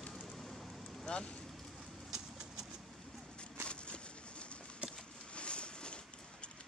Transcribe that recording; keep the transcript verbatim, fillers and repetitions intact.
Run.